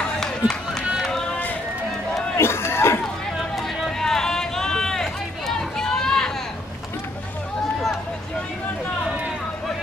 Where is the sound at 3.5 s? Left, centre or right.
Centre.